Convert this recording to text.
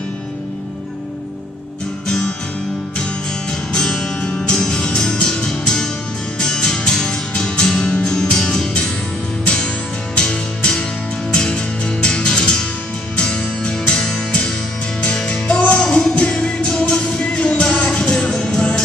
Oh, baby, don't it feel like heaven right